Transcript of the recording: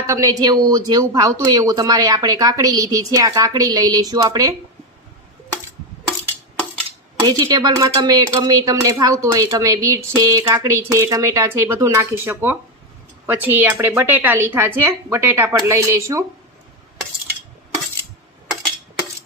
તમને જેવું જેવું ભાવતું એવું તમારે. આપણે કાકડી લીધી છે, આ કાકડી લઈ લઈશું આપણે. વેજીટેબલમાં તમે ગમે તમને ભાવતું હોય, તમે બીટ છે, કાકડી છે, ટમેટા છે, એ બધું નાખી શકો. પછી આપણે બટેટા લીધા છે, બટેટા પણ લઈ લઈશું.